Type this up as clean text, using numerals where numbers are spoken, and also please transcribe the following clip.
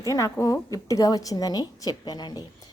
నాకు గిఫ్ట్గా వచ్చిందని చెప్పానండి.